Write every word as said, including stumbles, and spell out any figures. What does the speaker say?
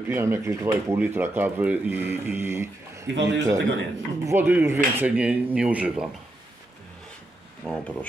Pijam jakieś dwa i pół litra kawy i... I, I wody już do tego nie. Wody już więcej nie, nie używam. O, proszę.